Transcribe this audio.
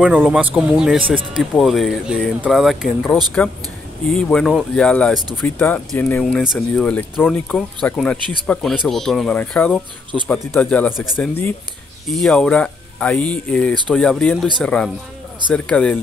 Bueno, lo más común es este tipo de entrada que enrosca. Y bueno, ya la estufita tiene un encendido electrónico, saca una chispa con ese botón anaranjado, sus patitas ya las extendí y ahora ahí estoy abriendo y cerrando. Cerca del